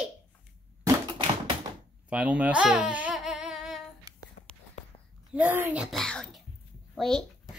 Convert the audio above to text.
Final message. Learn about. Wait.